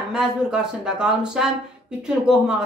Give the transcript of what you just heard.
Məcbur qarşısında qalmışam. Bütün qohum.